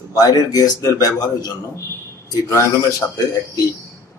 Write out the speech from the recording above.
বাইরের গেস্টদের ব্যবহারের জন্য এই ড্রয়িং রুমের সাথে একটি